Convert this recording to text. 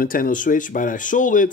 Nintendo Switch, but I sold it.